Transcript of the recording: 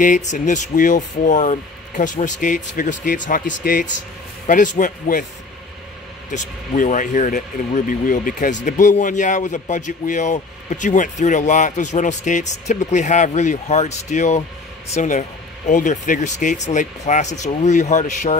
Skates and this wheel for customer skates, figure skates, hockey skates. But I just went with this wheel right here, the Rubi wheel, because the blue one, yeah, it was a budget wheel, but you went through it a lot. Those rental skates typically have really hard steel. Some of the older figure skates, Lake Placids, are really hard to sharpen.